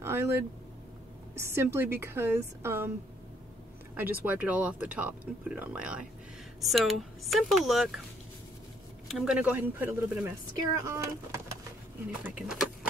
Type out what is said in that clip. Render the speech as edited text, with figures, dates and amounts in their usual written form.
Eyelid simply because I just wiped it all off the top and put it on my eye. So simple look. I'm gonna go ahead and put a little bit of mascara on, and if I can